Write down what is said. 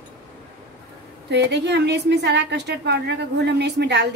तो ये देखिए हमने इसमें सारा कस्टर्ड पाउडर का घोल हमने इसमें डाल दिया।